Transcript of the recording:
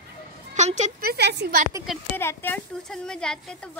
हम छत पे से ऐसी बातें करते रहते हैं और ट्यूशन में जाते हैं तो।